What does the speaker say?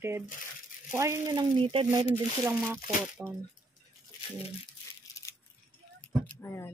Kung ayaw nyo ng knitted, mayroon din silang mga cotton. Ayan. Ayan.